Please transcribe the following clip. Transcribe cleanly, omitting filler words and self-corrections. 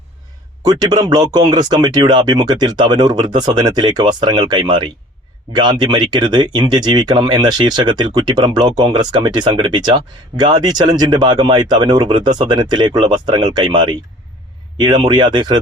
Kuttippuram block Congress കമ്മിറ്റിയുടെ ആഭിമുഖ്യത്തിൽ തവനൂർ വൃദ്ധസദനത്തിലേക്ക് വസ്ത്രങ്ങൾ കൈമാറി. ഗാന്ധി മരിക്കരുത്, ഇന്ത്യ ജീവിക്കണം എന്ന ശീർഷകത്തിൽ കുറ്റിപ്പുറം ബ്ലോക്ക് കോൺഗ്രസ് കമ്മിറ്റി സംഘടിപ്പിച്ച ഖാദി ചലഞ്ചിന്റെ ഭാഗമായി തവനൂർ വൃദ്ധസദനത്തിലേക്കുള്ള വസ്ത്രങ്ങൾ കൈമാറി. ഇഴമുറിയാതെ.